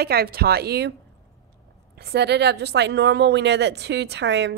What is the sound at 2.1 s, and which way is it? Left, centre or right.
Speech, right.